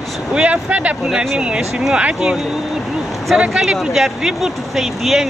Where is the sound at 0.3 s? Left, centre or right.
Right.